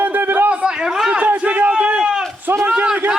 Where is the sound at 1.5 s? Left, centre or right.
Right.